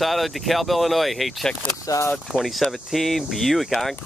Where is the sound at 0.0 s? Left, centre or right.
Centre.